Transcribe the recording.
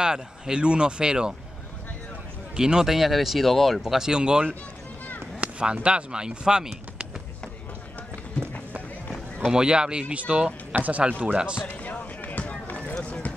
El 1-0, que no tenía que haber sido gol, porque ha sido un gol fantasma, infame, como ya habréis visto a esas alturas.